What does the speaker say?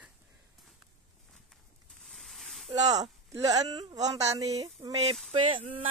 Loh, deloken wong tani mepe.